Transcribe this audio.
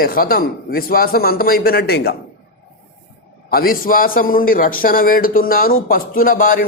ఖతం, విశ్వాసం అంతమైపోయినట్టే. ఇంకా అవిశ్వాసం నుండి రక్షణ వేడుతున్నాను పస్తుల బారి.